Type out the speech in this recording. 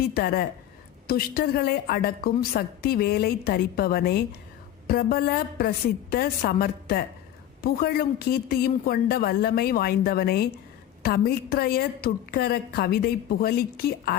தர துஷ்டர்களை அடக்கும் சக்தி வேலை தரிப்பவனே, பிரபல பிரசித்த சமர்த்த புகழும் கீர்த்தியும் கொண்ட வல்லமை வாய்ந்தவனே, தமிழ்த்ரய துட்கர கவிதை புகலிக்கு.